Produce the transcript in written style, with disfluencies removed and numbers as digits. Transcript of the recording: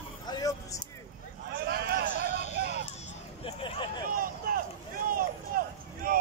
Айде, Йотовски!